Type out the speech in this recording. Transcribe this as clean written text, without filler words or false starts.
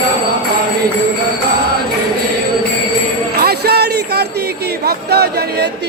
आषाढी कार्तिकी भक्त जन येती.